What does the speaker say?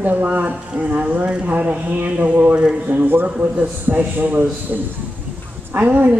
A lot, and I learned how to handle orders and work with the specialist, and I learned.